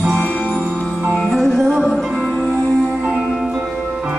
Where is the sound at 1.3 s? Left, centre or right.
Centre.